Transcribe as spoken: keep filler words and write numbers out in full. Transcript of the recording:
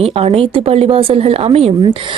அனைத்து பள்ளிவாசல்கள் அமையும்.